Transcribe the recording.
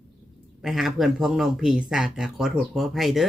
ไปหาเพื่อนพ้องน้องพี่สากะขอโทษขออภัยเด้อ